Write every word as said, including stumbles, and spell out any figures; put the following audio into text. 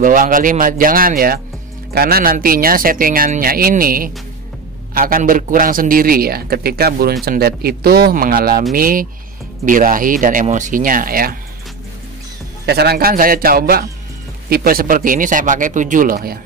Bawah angka lima, jangan ya, karena nantinya settingannya ini akan berkurang sendiri ya ketika burung cendet itu mengalami birahi dan emosinya ya. Saya sarankan, saya coba tipe seperti ini, saya pakai tujuh loh ya.